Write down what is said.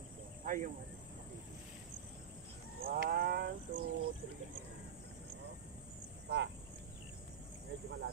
Ay, yung ano. 1, 2, 3. Pa. Medyo malapit.